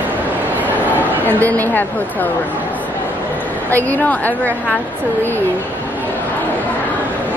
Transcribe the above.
And then they have hotel rooms. Like, you don't ever have to leave.